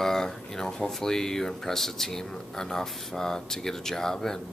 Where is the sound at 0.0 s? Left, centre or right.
Centre.